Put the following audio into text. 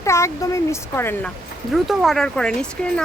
একদমই মিস করেন না, দ্রুত অর্ডার করেন। স্ক্রিন।